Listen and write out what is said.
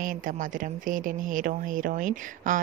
Entha Madhuram serial hero heroine.